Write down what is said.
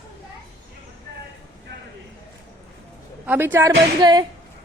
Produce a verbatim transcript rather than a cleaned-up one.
अभी चार बज गए.